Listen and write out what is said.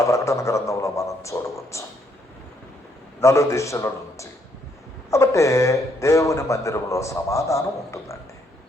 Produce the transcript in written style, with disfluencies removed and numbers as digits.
ప్రకటన గ్రంథంలో మనం చూడవచ్చు, నలుదిశల నుంచి. కాబట్టి దేవుని మందిరంలో సమాధానం ఉంటుందండి.